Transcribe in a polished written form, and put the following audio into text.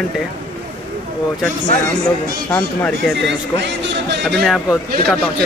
वो चर्च में हम लोग शांत कुमारी कहते हैं उसको। अभी मैं आपको दिखाता हूँ।